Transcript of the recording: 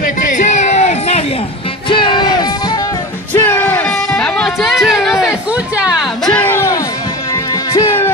Chéves. Nadia. Chéves. Chéves. Vamos, Chéves, no se escucha. Vamos. Chéves.